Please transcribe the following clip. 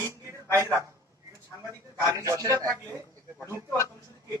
গেটের বাইরে রাখা, সাংবাদিকদের গাড়ি থাকলে ঢুকতে পারতো না, শুধু।